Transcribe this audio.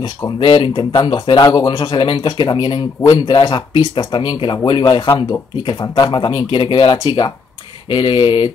Esconder o intentando hacer algo con esos elementos que también encuentra, esas pistas también que el abuelo iba dejando y que el fantasma también quiere que vea la chica.